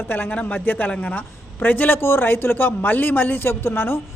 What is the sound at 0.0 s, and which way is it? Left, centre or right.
A woman's voice, left.